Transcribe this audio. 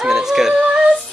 It's good.